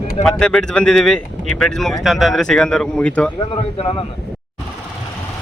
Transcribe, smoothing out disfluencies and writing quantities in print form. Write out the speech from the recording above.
ಮತ್ತೆ ಬ್ರಿಡ್ಜ್ ಬಂದಿದ್ದೀವಿ. ಈ ಬ್ರಿಡ್ಜ್ ಮುಗಿಸ್ತಾ ಅಂತಂದ್ರೆ ಸಿಗಂದೂರು ಮುಗೀತು.